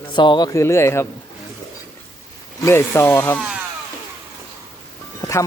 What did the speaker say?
ซอก็คือเลื่อยครับ เลื่อยซอครับ ทำ